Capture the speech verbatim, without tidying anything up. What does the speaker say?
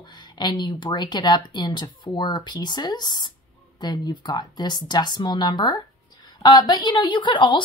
and you break it up into four pieces, then you've got this decimal number. Uh, but you know, you could also